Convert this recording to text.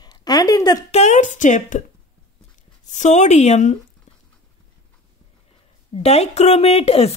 And in the third step, sodium dichromate is